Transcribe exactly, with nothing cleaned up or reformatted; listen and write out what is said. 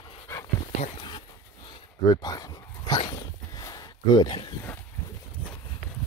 Pocket. Good pocket. Pocket. Good.